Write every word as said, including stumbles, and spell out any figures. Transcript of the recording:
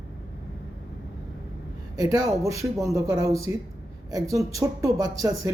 এটা অবশ্যই বন্ধ করা উচিত। একজন ছোট্ট বাচ্চা ছেলে।